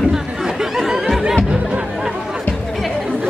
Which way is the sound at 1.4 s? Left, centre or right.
Right.